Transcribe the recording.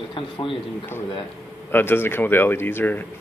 Kind of funny it didn't cover that. Doesn't it come with the LEDs or?